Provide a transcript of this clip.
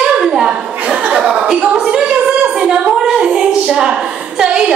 habla. Y como si no alcanzara, se enamora de ella. O sea, ella.